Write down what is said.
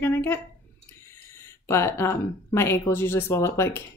gonna get. But my ankles usually swell up like